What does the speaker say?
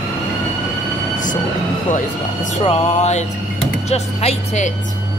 Sorry, about this ride. Just hate it.